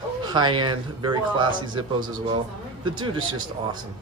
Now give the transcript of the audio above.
High-end, very classy Zippos as well. The dude is just awesome.